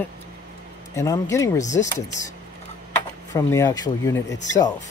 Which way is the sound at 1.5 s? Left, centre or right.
Left.